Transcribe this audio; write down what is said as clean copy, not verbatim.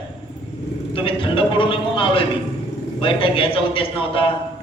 तुम्ही थंड पडू नये म्हणून आलोय मी. बैठक घ्यायचा उद्देश नव्हता.